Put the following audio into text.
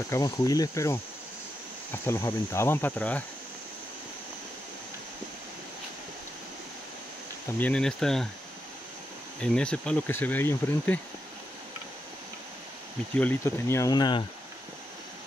Sacaban juiles, pero hasta los aventaban para atrás. También en ese palo que se ve ahí enfrente, mi tío Lito tenía una